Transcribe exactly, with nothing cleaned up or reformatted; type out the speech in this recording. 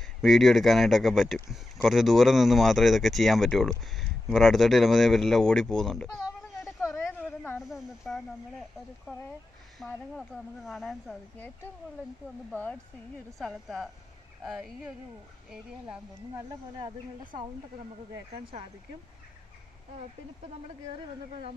Video എടുക്കാനായിട്ടൊക്കെ പറ്റും. കുറച്ച് ദൂരെ നിന്ന് മാത്രമേ ഇതൊക്കെ ചെയ്യാൻ പറ്റുള്ളൂ. ഇവരുടെ അടുത്തോട്ട് ചെല്ലുമ്പോൾ ഇവരെല്ലാം ഓടി പോകുന്നുണ്ട്. നമ്മളിങ്ങോട്ട് കുറേ ദൂരം നടന്നു വന്നപ്പോൾ നമ്മൾ ഒരു കുറേ മരങ്ങളൊക്കെ നമുക്ക് കാണാൻ സാധിക്കും. ഏറ്റവും കൂടുതൽ എനിക്ക് തോന്നുന്നു ബേർഡ്സ് ഈ ഒരു സ്ഥലത്താണ്, ഈ ഒരു ഏരിയയിലാണെന്ന് തോന്നുന്നു. നല്ലപോലെ അതുങ്ങളുടെ സൗണ്ടൊക്കെ നമുക്ക് കേൾക്കാൻ സാധിക്കും. പിന്നെ ഇപ്പം നമ്മൾ കയറി വന്നപ്പോൾ.